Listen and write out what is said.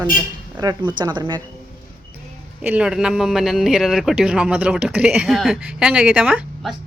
ಒಂದು ರೊಟ್ಟಿ ಮುಚ್ಚನ ಅದ್ರ ಮ್ಯಾಗ. ಇಲ್ಲಿ ನೋಡ್ರಿ, ನಮ್ಮ ಮನೆ ಹಿರಿಯರು ಕೊಟ್ಟಿವ್ರಿ ನಾವು ಮೊದಲು ಊಟಕ್ಕೆ ರೀ. ಹೆಂಗಾಗೈತಮ್ಮ? ಮಸ್ತ್.